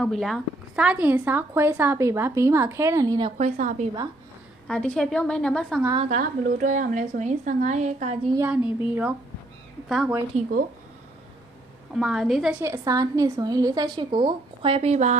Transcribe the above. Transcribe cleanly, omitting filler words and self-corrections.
ဟုတ်ပြီလား။စားခြင်းစားခွဲစားပေးပါ။ဘေးမှာခဲတံလေးနဲ့ခွဲစားပေးပါ။ဒီချက်ပြောမယ်နံပါတ်15ကဘယ်လိုတွဲရမလဲဆိုရင်15ရဲ့ကာကြီးရနေပြီးတော့ဇခွဲထီကိုဟိုမှာ48အစား2ဆိုရင်48ကိုခွဲပေးပါ။